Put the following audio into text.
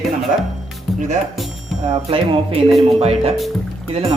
നമ്മൾ ഇത് flame off ചെയ്യുന്നതിന് മുമ്പായിട്ട് ഇതിൽ.